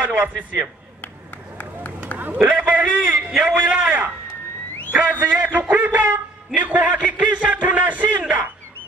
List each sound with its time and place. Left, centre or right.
0.0 s a man's voice: right
2.1 s run: left
2.4 s a sound: right
3.3 s a man's voice: centre
3.5 s a man's voice: right
5.3 s a man's voice: right